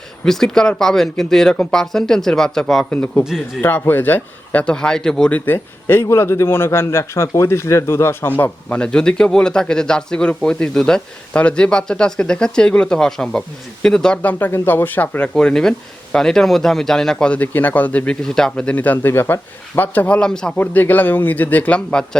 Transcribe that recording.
Biscuit colour পাবেন, কিন্তু এরকম পার্সেন্টেজের বাচ্চা পাওয়া কিন্তু খুব টাফ হয়ে যায় এত হাইটে বডিতে। এইগুলা যদি মনে করেন একসময় 35 লিটার দুধ হওয়া সম্ভব, মানে যদি কেউ বলে থাকে যে জার্সি গরু 35 দুধ হয়, তাহলে যে বাচ্চাটা আজকে দেখাচ্ছে এইগুলো তো হওয়া সম্ভব। কিন্তু দরদামটা কিন্তু অবশ্যই আপনারা করে নেবেন, কারণ এটার মধ্যে আমি জানি না কত দিয়ে কিনা কত দিয়ে বিক্রি, সেটা আপনাদের নিতান্তই ব্যাপার। বাচ্চা ভালো, আমি সাপোর্ট দিয়ে গেলাম এবং নিজে দেখলাম বাচ্চা।